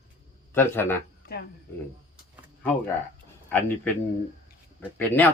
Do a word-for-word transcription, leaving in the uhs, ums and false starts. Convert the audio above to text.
จังซั่นนะ จ้ะ อืมเฮาก็อันนี้เป็นเป็นแนว